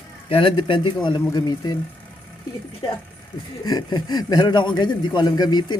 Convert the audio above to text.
Kaya lang depende kung alam mo gamitin. Yun lang. Meron akong ganyan, di ko alam gamitin.